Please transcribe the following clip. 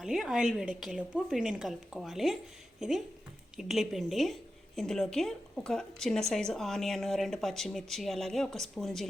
Oil వేడెక్కేలోపు పిండిని కలుపుకోవాలి. ఇది ఇడ్లీ పిండి. ఇందులోకి ఒక చిన్న సైజు ఆనియన్, 2 పచ్చిమిర్చి, అలాగే ఒక స్పూన్.